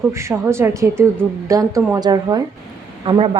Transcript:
খুব সহজ আর খেতেও দুর্দান্ত মজার হয়। আমরা।